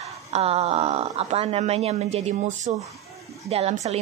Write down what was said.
Apa namanya, menjadi musuh dalam selimut.